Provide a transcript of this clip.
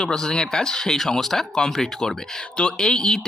প্রসেসিংয়ের কাজ সেই সংস্থা কমপ্লিট করবে। তো এই ই।